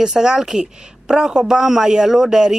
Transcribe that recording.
Sagaalkii Barack Obama ayaa loo dhaariyey.